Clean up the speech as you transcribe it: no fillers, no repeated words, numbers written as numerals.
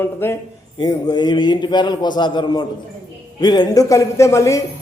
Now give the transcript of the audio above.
ఉంటుంది, ఇంటి పేరలకు సాధర్మం ఉంటుంది. ఇవి రెండు కలిపితే మళ్ళీ.